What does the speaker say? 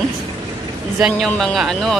Diyan yung mga ano,